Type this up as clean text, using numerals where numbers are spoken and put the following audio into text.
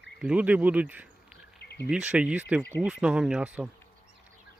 Люди будуть більше їсти вкусного м'яса.